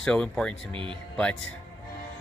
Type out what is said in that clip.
So important to me, but